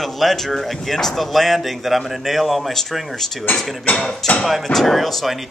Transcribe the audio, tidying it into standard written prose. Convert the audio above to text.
A ledger against the landing that I'm going to nail all my stringers to. It's going to be out of 2x material, so I need